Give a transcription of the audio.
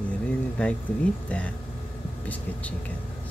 They really like to eat that biscuit chicken.